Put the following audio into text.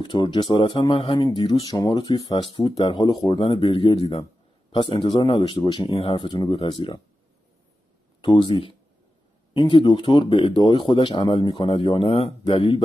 دکتر، جسارتا من همین دیروز شما رو توی فست فود در حال خوردن برگر دیدم، پس انتظار نداشته باشین این حرفتون رو بپذیرم. توضیح: اینکه دکتر به ادعای خودش عمل می‌کند یا نه دلیل.